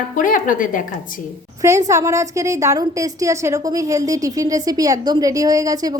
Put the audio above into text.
করে আপনাদের দেখাচ্ছি। ফ্রেন্ডস, আমার আজকের এই দারুণ টেস্টি আর সেরকমই healthy tiffin recipe একদম রেডি হয়ে গেছে এবং